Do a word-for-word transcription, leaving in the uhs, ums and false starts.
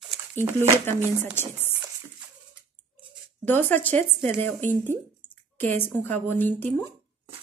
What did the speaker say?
Incluye también sachets. Dos sachets de Deo Intim, que es un jabón íntimo.